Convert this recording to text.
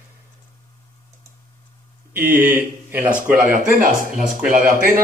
Y en la escuela de Atenas,